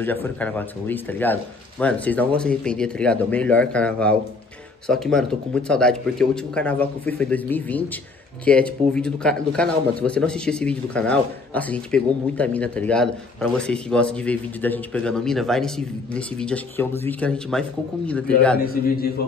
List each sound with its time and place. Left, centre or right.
0.0 s speech: centre
18.7 s a man's voice: left